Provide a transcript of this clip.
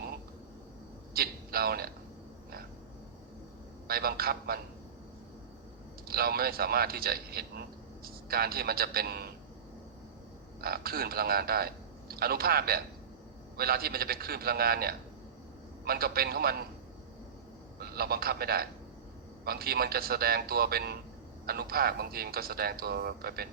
จิตเราเนี่ย นะ ไปบังคับมัน เราไม่สามารถที่จะเห็น การที่มันจะเป็น คลื่นพลังงานได้ อนุภาคเนี่ย เวลาที่มันจะเป็นคลื่นพลังงานเนี่ย มันก็เป็นของมัน เราบังคับไม่ได้ บางทีมันจะแสดงตัวเป็นอนุภาค บางทีมันก็แสดงตัวไปเป็น